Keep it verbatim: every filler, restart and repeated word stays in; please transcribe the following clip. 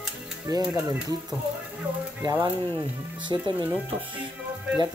Bien calentito. Ya van siete minutos. Ya.